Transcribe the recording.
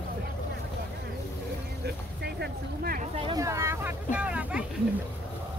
ใส่ส้นสูงมาก ใส่ลำบาก ฮอดเก่าละไป